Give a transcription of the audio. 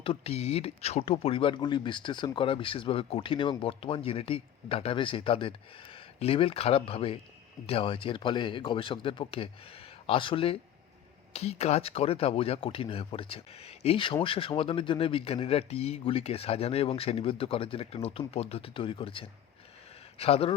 টির ছোট পরিবারগুলি বিশ্লেষণ করা বিশেষভাবে কঠিন এবং বর্তমান জেনেটিক ডাটাবেসে তাদের লেবেল খারাপভাবে দেওয়া হয়েছে। এর ফলে গবেষকদের পক্ষে আসলে কী কাজ করে তা বোঝা কঠিন হয়ে পড়েছে। এই সমস্যা সমাধানের জন্য বিজ্ঞানীরা টিগুলিকে সাজানো এবং শ্রেণীবদ্ধ করার জন্য একটা নতুন পদ্ধতি তৈরি করেছেন। সাধারণ।